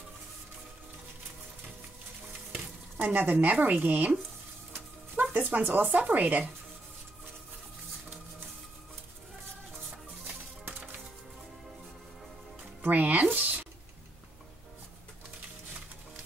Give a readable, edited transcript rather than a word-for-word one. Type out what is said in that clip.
Another memory game. Look, this one's all separated. Branch.